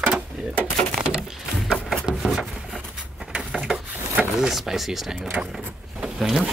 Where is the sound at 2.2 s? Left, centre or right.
Centre.